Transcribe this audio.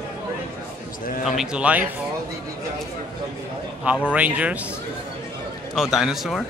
Coming to life. Power Rangers. Oh, dinosaur.